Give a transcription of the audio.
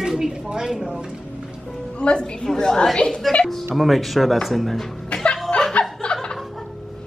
Be fine though. Let's be for real, Abby. I'm gonna make sure that's in there.